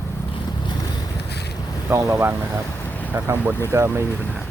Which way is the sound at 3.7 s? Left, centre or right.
Right.